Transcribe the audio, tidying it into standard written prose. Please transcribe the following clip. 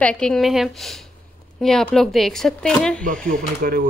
Packing में है, ये आप लोग देख सकते हैं। बाकी ओपन करे।